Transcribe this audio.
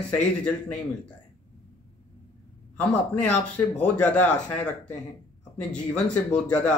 सही रिजल्ट नहीं मिलता है। हम अपने आप से बहुत ज़्यादा आशाएं रखते हैं, अपने जीवन से बहुत ज़्यादा।